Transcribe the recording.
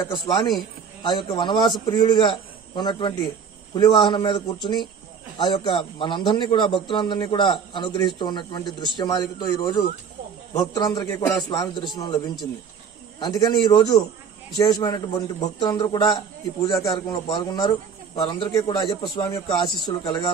యొక్క స్వామి ఆ యొక్క వనవాస ప్రియుడిగా ఉన్నటువంటి పులివాహనం మీద కూర్చుని ఆ యొక్క మనందరినీ కూడా భక్తులందరినీ కూడా అనుగ్రహిస్తూ ఉన్నటువంటి దృశ్యమాలికతో ఈ రోజు భక్తులందరికీ కూడా స్వామి దర్శనం లభించింది. అందుకని ఈ రోజు విశేషమైనటువంటి భక్తులందరూ కూడా ఈ పూజా కార్యక్రమంలో పాల్గొన్నారు. వారందరికీ కూడా అయ్యప్ప స్వామి యొక్క ఆశీస్సులు కలగాలి.